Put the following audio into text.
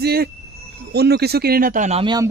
যে অন্য কিছু কিনি না তা না, আমি আম।